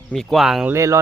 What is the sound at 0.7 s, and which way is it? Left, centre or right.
Speech, right.